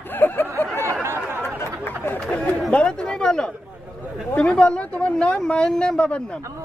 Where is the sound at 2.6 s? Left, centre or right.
Centre.